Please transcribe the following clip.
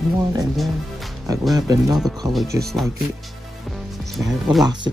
One, and then I grabbed another color just like it. It's by Velocity.